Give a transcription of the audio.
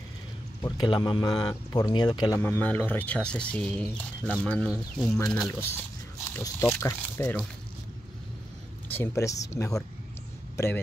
Porque la mamá, por miedo que la mamá los rechace si la mano humana los toca, pero siempre es mejor prevenir.